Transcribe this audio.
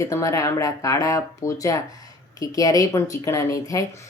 તમારા આમળા કાળા, પોચા કે ક્યારેય પણ ચીકણા નહીં થાય.